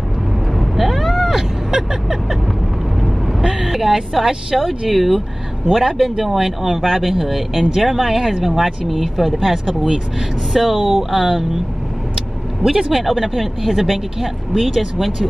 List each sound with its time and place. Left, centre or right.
0.6 s vehicle: centre
1.7 s vehicle: right
3.0 s vehicle: centre
3.6 s speech: centre
4.2 s speech: right
4.6 s speech: centre
9.2 s speech: centre
12.2 s vehicle: centre
13.0 s speech: centre